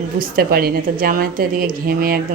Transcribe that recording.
বুঝতে পারি না। তো জামাই তো এদিকে ঘেমে একদম।